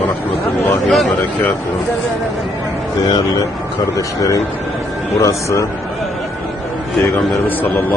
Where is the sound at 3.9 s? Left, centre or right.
Left.